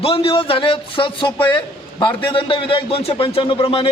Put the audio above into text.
2 दिवस झाले, सहज सोपं आहे. भारतीय दंड विधेयक 295 प्रमाणे.